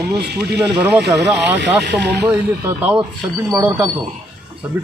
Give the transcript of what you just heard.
Scooty ಮೇಲೆ ಬರ್ಬೇಕಾದ್ರೆ ಆ ಕಾಸು ತೊಗೊಂಬಂದು ಇಲ್ಲಿ ತಾವು ಸಬ್ಮಿಟ್ ಮಾಡೋರ್ಕಂತ ಸಬ್ಮಿಟ್.